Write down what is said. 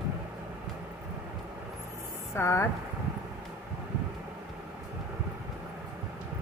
7।